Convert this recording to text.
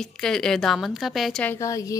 इसका दामन का पैच आएगा। ये।